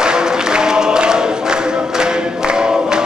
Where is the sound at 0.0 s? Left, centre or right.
Centre.